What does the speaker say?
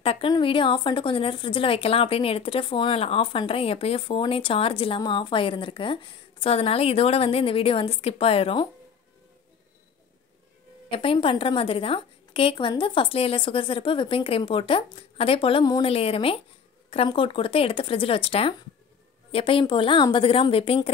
டக்குன்னு video of பண்ணிட்டு கொஞ்சம் நேரம் ஃப்ரிட்ஜில் வைக்கலாம் அப்படின்னு எடுத்துகிட்டு ஃபோனில் ஆஃப் பண்ணுறேன். எப்போயும் ஃபோனே சார்ஜ் இல்லாமல் ஆஃப் ஆகிருந்திருக்கு. ஸோ அதனால் இதோட வந்து இந்த வீடியோ வந்து ஸ்கிப் ஆயிரும். எப்பயும் பண்ணுற மாதிரி தான் கேக் வந்து ஃபஸ்ட் லேயரில் sugar syrup, whipping cream போட்டு அதே போல் 3 லேயருமே க்ரம் கோட் கொடுத்து எடுத்து ஃப்ரிட்ஜில் வச்சுட்டேன். எப்பயும் போல் 50 கிராம் விப்பிங்